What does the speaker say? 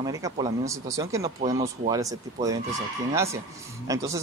América por la misma situación que no podemos jugar ese tipo de eventos aquí en Asia. Entonces.